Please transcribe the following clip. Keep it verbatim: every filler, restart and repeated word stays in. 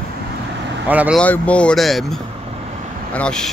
I'll have a load more of them, and I.